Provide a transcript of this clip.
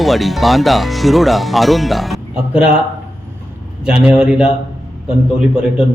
वाडी, बांदा, शिरोडा, आरोंदा. 11 जानेवारीला कणकवली पर्यटन.